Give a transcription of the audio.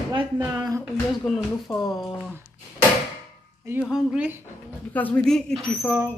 Right now, we're just gonna look for. Are you hungry? Because we didn't eat before.